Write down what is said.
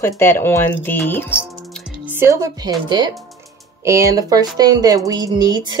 Put that on the silver pendant. And the first thing that we need to